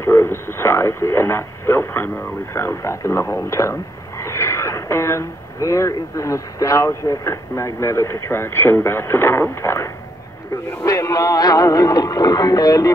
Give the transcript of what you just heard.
Of the society, and that's still primarily found back in the hometown. And there is a nostalgic magnetic attraction back to the hometown.